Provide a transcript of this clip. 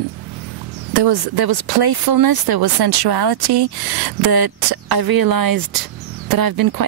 There was playfulness, there was sensuality that I realized that I've been quite